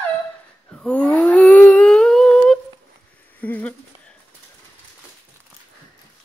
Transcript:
Ooh.